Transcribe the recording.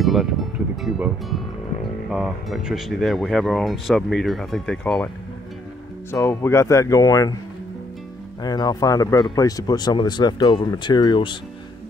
Electrical to the Cubo electricity there. We have our own submeter, I think they call it. So we got that going, and I'll find a better place to put some of this leftover materials.